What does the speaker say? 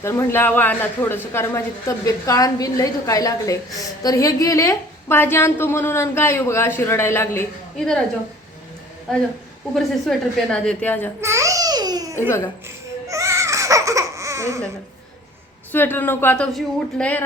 तर म्हणलं आवा आणा थोडंसं, कारण माझी तब्येत, कान बिन लई दुखायला लागले. तर हे गेले भाजी आणतो म्हणून आणि गाय बघा अशी रडायला लागली. इधर आ जाओ, आ जाओ. ऊपर से स्वेटर पहना देते, आ जा. हे बघा, बघितलं का? स्वेटर नको आता. उठलंय.